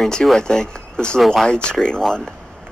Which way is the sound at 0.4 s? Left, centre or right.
Centre.